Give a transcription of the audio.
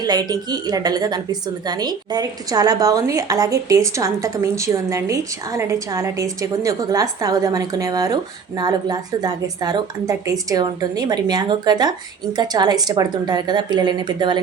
లైటింగ్కి ఇలా డల్గా కనిపిస్తుంది కానీ డైరెక్ట్ చాలా బాగుంది. అలాగే టేస్ట్ అంతకు మించి ఉందండి. చాలా అంటే చాలా టేస్టీగా ఉంది. ఒక గ్లాస్ తాగుదాం అనుకునేవారు 4 గ్లాసులు తాగేస్తారు, అంత టేస్టీగా ఉంటుంది. మరి మ్యాంగో కదా, ఇంకా చాలా ఇష్టపడుతుంటారు కదా పిల్లలైనా పెద్దవాళ్ళైనా.